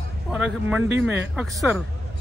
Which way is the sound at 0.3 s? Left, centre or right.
Centre.